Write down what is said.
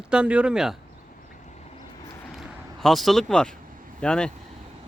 Diyorum ya. Hastalık var. Yani.